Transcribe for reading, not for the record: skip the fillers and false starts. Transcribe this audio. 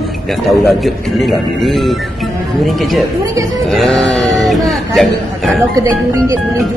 Nak tahu lanjut, kenalah beli. RM2 je. RM2 saja. Kalau kedai RM2 boleh.